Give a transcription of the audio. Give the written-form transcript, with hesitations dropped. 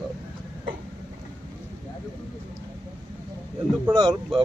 ಎಂದು ಕೂಡ ಅವರು.